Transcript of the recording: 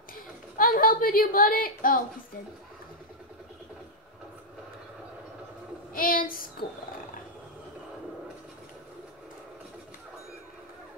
I'm helping you, buddy. Oh, he's dead. And score.